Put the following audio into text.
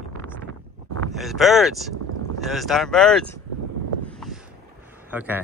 There's birds. There's darn birds. Okay.